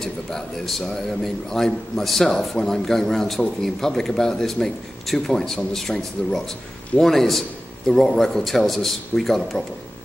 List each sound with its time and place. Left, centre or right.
0.0 s a man's voice: centre